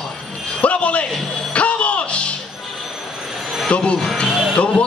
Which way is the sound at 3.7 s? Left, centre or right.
Left.